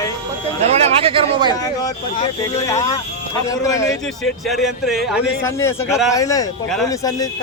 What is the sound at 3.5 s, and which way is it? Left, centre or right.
A man's voice, centre.